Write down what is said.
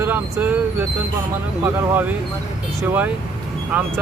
तर आमचं वेतन प्रमाणे पगार व्हावे, शिवाय आमचा.